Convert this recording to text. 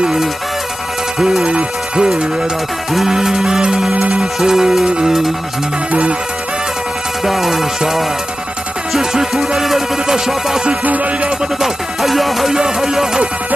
Hey, hey, and I greetings, down side. Gypsy crew, now you ready for the go? Shabbat crew, now you got with the go. Hiya, hiya, hiya, ho.